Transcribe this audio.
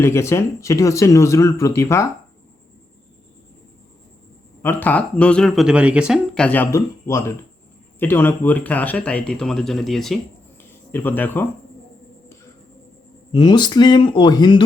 লিখেছেন সেটি হচ্ছে নজরুল প্রতিভা, অর্থাৎ নজরুল প্রতিভা লিখেছেন কাজী আব্দুল ওয়াদুদ। এটি অনেক পরীক্ষায় আসে, তাই এটি তোমাদের জন্য দিয়েছি। এরপর দেখো, মুসলিম ও হিন্দু।